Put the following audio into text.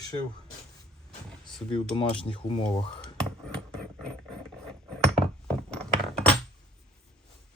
Рішив собі в домашніх умовах.